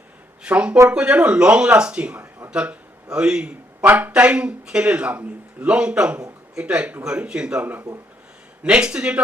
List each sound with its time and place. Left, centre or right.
0.4 s a man's voice: centre